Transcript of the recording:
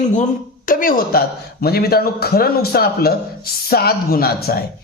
गुण कमी होतात. म्हणजे मित्रांनो, खरं नुकसान आपलं 7 गुणाचं आहे.